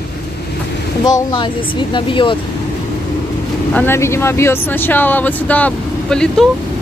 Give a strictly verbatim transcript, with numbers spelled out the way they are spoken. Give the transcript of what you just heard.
Волна здесь, видно, бьет. Она, видимо, бьет сначала вот сюда плиту.